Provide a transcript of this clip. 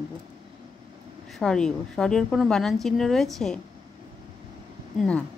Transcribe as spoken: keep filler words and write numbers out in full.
স্বরীয়, স্বরীয়র কোনো বানান চিহ্ন রয়েছে? না।